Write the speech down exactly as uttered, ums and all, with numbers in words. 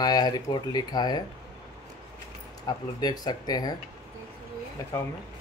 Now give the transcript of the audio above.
आया है, रिपोर्ट लिखा है, आप लोग देख सकते हैं। दिखाओ मैं।